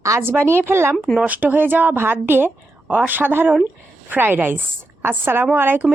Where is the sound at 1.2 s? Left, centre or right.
Right.